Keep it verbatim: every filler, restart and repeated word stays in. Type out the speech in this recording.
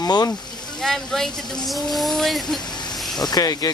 Moon? Yeah, I'm going to the moon. Okay, get.